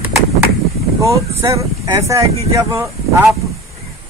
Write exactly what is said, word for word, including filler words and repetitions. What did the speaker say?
तो सर ऐसा है कि जब आप।